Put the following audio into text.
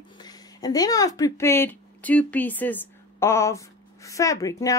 And then I've prepared two pieces of fabric. Now,